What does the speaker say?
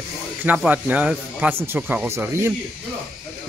Knappert, ne, passend zur Karosserie.